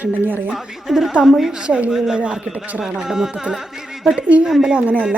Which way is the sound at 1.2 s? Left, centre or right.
Centre.